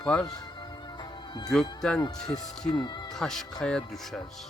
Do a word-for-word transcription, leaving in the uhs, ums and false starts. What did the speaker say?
Kopar, gökten keskin taş kaya düşer.